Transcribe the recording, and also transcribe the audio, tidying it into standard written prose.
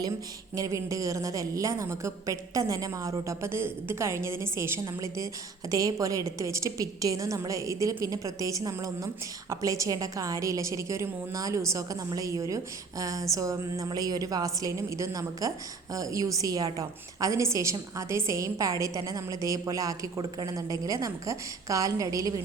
ഇങ്ങനെ വിണ്ട് കീറുന്നതെല്ലാം നമുക്ക് പെട്ടെന്ന് തന്നെ മാറും കേട്ടോ. അപ്പോൾ ഇത് കഴിഞ്ഞതിന് ശേഷം നമ്മളിത് അതേപോലെ എടുത്ത് വെച്ചിട്ട് പിറ്റേന്നും നമ്മൾ ഇതിൽ പിന്നെ പ്രത്യേകിച്ച് നമ്മളൊന്നും അപ്ലൈ ചെയ്യേണ്ട കാര്യമില്ല. ശരിക്കും ഒരു 3-4 ദിവസമൊക്കെ നമ്മൾ ഈ ഒരു വാസ്ലിനും ഇതും നമുക്ക് യൂസ് ചെയ്യാം കേട്ടോ. അതിനുശേഷം അതേ സെയിം പാഡിൽ തന്നെ നമ്മൾ ഇതേപോലെ ആക്കി കൊടുക്കുകയാണെന്നുണ്ടെങ്കിൽ നമുക്ക് കാലിന്റെ അടിയിൽ.